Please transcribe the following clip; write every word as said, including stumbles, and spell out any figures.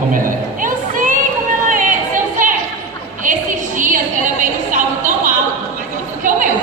Como ela é. Eu sei como ela é. Seu Zé, esses dias ela veio num salto tão alto, mais alto do que o meu.